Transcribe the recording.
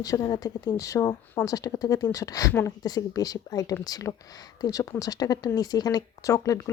300 টাকা থেকে 350 টাকা থেকে 300 টাকা মনে হইতেছে কি বেশি আইটেম ছিল। 350 টাকাটা নিচে এখানে চকলেটগুলো।